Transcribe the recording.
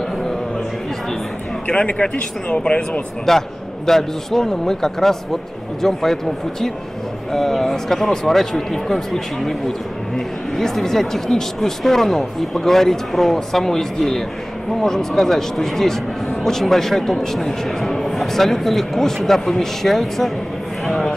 Изделия. Керамика отечественного производства? Да, безусловно, мы как раз вот идем по этому пути, с которого сворачивать ни в коем случае не будем. Если взять техническую сторону и поговорить про само изделие, мы можем сказать, что здесь очень большая топочная часть. Абсолютно легко сюда помещаются.